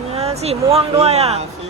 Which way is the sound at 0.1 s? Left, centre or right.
Centre.